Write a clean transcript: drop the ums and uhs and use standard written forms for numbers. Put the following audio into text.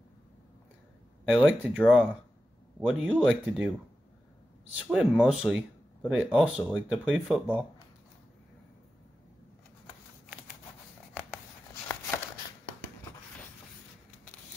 I like to draw. What do you like to do? Swim mostly, but I also like to play football.